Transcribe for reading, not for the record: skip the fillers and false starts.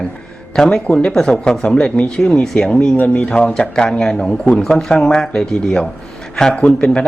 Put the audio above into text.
ทำให้คุณได้ประสบความสำเร็จมีชื่อมีเสียงมีเงินมีทองจากการงานของคุณค่อนข้างมากเลยทีเดียว หากคุณเป็นพนัก